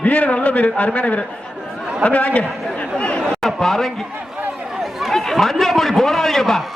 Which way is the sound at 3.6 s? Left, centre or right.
Centre.